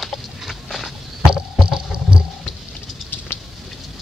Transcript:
(no speech)